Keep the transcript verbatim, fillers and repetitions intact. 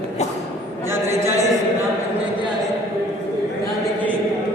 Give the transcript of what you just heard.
ज्या त्रेचाळीस ग्रामपंचायती आहेत, त्यापैकी.